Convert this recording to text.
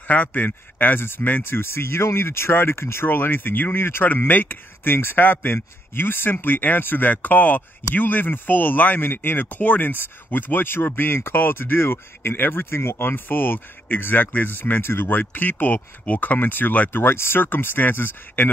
Happen as it's meant to. See, you don't need to try to control anything. You don't need to try to make things happen. You simply answer that call. You live in full alignment in accordance with what you're being called to do, and everything will unfold exactly as it's meant to. The right people will come into your life, the right circumstances and